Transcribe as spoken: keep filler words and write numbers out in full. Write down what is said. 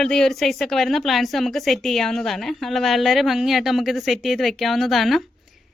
ഈ ഒരു സൈസൊക്കെ വരുന്ന പ്ലാന്റ്സ് നമുക്ക് സെറ്റ് ചെയ്യാവുന്നതാണ്. നല്ല വളരെ ഭംഗിയായിട്ട് നമുക്കിത് സെറ്റ് ചെയ്ത് വെക്കാവുന്നതാണ്.